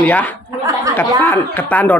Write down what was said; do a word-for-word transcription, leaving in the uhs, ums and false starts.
Ya. Ketan, ketan.